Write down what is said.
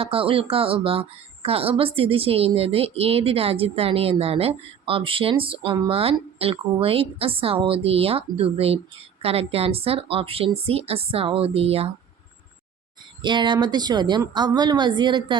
ഉൽ കഅബ? കഅബ സ്ഥിതി ചെയ്യുന്നത് ഏത് രാജ്യത്താണ് എന്നാണ്. Options: Oman, Al Kuwait, Saudiya, Dubai. Correct answer option C, Saudiya. ഏഴാമത്തെ ചോദ്യം, അവൽ വസീർ.